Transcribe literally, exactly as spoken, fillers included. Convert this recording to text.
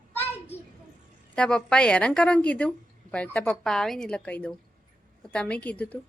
તાર પપ્પાએ હેરાન કરવાનું કીધું? ભલે તાર પપ્પા આવે ને એટલે કહી દઉં. તો તમે કીધું તું.